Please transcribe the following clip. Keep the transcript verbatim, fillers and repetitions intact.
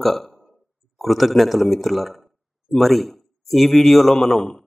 కృతజ్ఞతలు మిత్రులారా. మరి ఈ వీడియోలో మనం